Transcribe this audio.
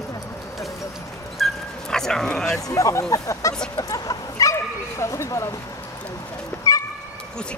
Cusì.